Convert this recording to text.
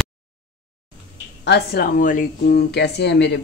अस्सलामुअलैकुम, कैसे हैं मेरे।